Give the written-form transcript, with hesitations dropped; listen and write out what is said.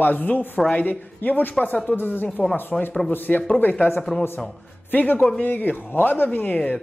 Azul Friday, e eu vou te passar todas as informações para você aproveitar essa promoção. Fica comigo e roda a vinheta!